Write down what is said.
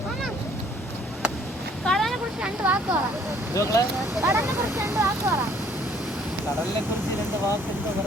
കടലിനെ കുറിച്ച് രണ്ട് വാക്ക് പറ. കടലിനെ കുറിച്ച് രണ്ട് വാക്ക് പറ. കടലിനെ കുറിച്ച് രണ്ട് വാക്ക് എന്താ?